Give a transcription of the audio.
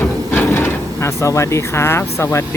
สวัสดีครับ สวัสดี